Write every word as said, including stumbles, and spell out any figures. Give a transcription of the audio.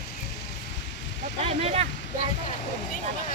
ได้ไหมล่ะ ยายต้อง